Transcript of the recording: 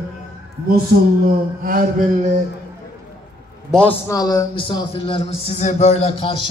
Musullu, Erbilli, Bosnalı misafirlerimiz sizi böyle karşı.